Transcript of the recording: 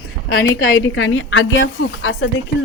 आणि काही ठिकाणी आग्या फूक असं देखील.